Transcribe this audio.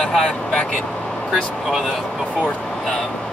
Hi back at Christmas, or before.